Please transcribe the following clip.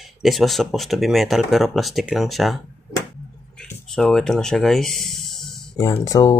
This was supposed to be metal pero plastic lang siya. So, ito na siya, guys. Yan. So,